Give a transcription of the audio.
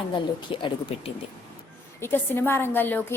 రంగంలోకి అడుగుపెట్టింది. ఇక సినిమా రంగంలోకి.